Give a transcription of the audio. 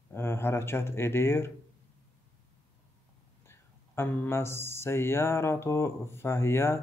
Hərəkət edir. Əmmə səyyaratu fəhiyyə.